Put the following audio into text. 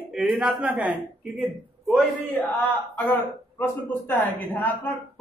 ऋणात्मक है, क्योंकि कोई भी अगर प्रश्न पूछता है कि धनात्मक।